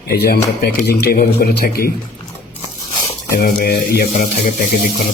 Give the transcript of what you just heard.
এই যে আমরা প্যাকেজিংটা এভাবে করে থাকি, এভাবে ইয়ে করা থাকে, প্যাকেজিং করা।